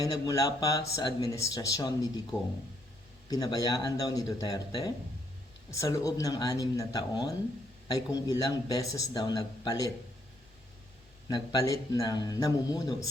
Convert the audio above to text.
Ay nagmula pa sa administrasyon ni Digong. Pinabayaan daw ni Duterte. Sa loob ng 6 na taon ay kung ilang beses daw nagpalit ng namumuno.